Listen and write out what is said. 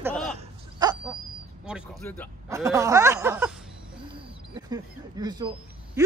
終わりですか？優勝。